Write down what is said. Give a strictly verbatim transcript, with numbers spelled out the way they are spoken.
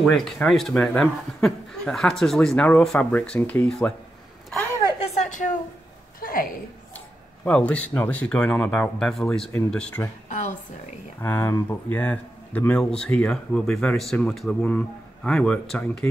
Wick, I used to make them at Hattersley's Narrow Fabrics in Keighley. Oh, at this actual place? Well, this no, this is going on about Beverley's industry. Oh, sorry. Yeah. Um, but yeah, the mills here will be very similar to the one I worked at in Keighley.